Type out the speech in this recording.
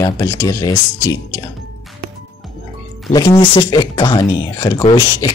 बल्कि रेस जीत गया। लेकिन ये सिर्फ एक कहानी है। खरगोश एक